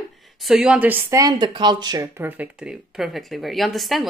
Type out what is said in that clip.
So you understand the culture perfectly, perfectly well. You understand.